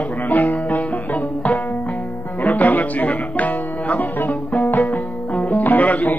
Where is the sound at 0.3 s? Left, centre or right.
Left.